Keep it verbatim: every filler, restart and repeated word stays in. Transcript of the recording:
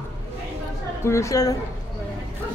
Kunne du se det?